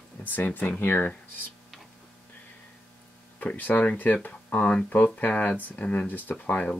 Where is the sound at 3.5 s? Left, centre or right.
Left.